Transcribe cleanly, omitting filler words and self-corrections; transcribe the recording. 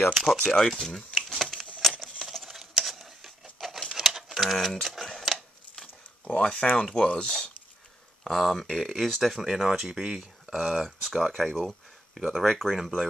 I've popped it open, and what I found was it is definitely an RGB SCART cable. You've got the red, green and blue.